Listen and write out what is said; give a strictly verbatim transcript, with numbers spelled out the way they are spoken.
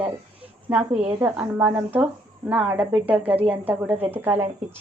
నాకు ఏదో అనుమానంతో నా ఆడబిడ్డ గది అంతా కూడా వెతకాలనిపించింది.